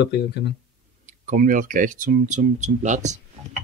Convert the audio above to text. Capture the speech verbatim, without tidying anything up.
Bringen können. Kommen wir auch gleich zum, zum, zum Platz.